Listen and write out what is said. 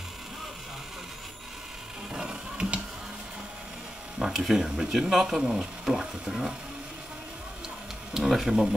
Maak je vinger een beetje nat en anders plakt het eraan. En dan leg je hem op.